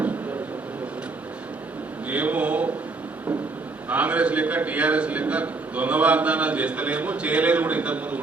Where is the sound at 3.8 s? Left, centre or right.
Centre.